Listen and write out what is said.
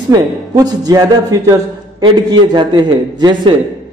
इसमें कुछ ज्यादा फीचर्स ऐड किए जाते हैं, जैसे।